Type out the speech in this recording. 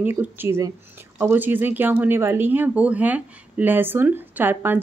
कुछ चीज़ें, और वो चीज़ें क्या होने वाली हैं, वो हैं लहसुन 4-5।